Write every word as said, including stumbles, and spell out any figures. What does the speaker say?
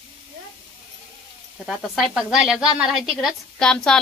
तर आता स्वयंपाक झाल्या जाणार आहे तिकडच, काम चालू.